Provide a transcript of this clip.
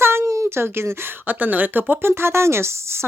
타당적인 어떤 그 보편 타당의.